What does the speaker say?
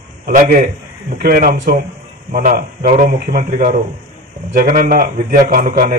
అలాగే ముఖ్యమైన అంశం మన గౌరవ ముఖ్యమంత్రి గారు జగనన్న విద్యా కానుక అనే.